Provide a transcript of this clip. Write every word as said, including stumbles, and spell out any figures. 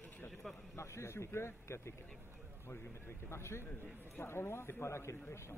Marchez, s'il vous plaît. quatre et quatre. Moi, je lui mettrais quatre. Marchez, pas trop loin. C'est pas là qu'elle pêche.